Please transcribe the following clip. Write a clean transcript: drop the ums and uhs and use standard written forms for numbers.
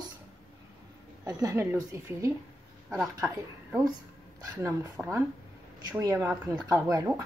عندنا هنا اللوز effilé، رقائق اللوز دخلناه من الفران شوية، ما كنلقى والو.